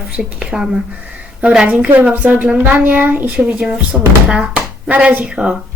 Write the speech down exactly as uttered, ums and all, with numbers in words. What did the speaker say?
Przekichana. Dobra, dziękuję wam za oglądanie i się widzimy w sobotę. Na razie, ho.